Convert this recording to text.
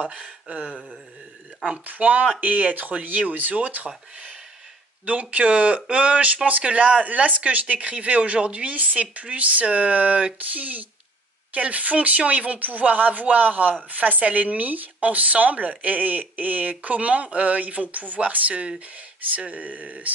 un point et être liés aux autres. Donc eux, je pense que là, ce que je décrivais aujourd'hui, c'est plus quelle fonction ils vont pouvoir avoir face à l'ennemi ensemble et comment ils vont pouvoir se